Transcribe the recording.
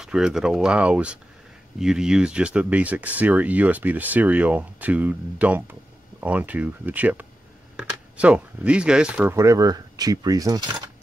Software that allows you to use just a basic USB to serial to dump onto the chip. So these guys, for whatever cheap reason,